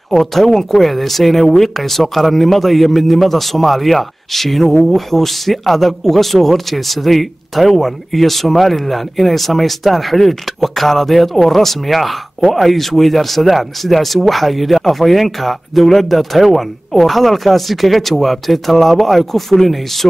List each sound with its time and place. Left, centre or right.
0.1 s a man's voice: centre